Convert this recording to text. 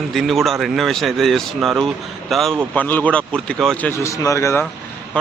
దీన్ని కూడా రెనోవేషన్ అయితే చేస్తున్నారు. దాదాపు పనులు కూడా పూర్తి కావచ్చు. చూస్తున్నారు కదా.